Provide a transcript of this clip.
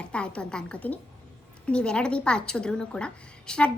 ಅರ್ಥ ಆಯಿತು ಅಂತ ಅನ್ಕೋತೀನಿ. ನೀವೆರಡು ದೀಪ ಹಚ್ಚಿದ್ರೂ ಕೂಡ ಶ್ರದ್ಧೆ.